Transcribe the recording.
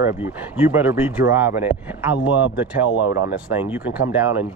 Of you. You better be driving it. I love the tail load on this thing. You can come down and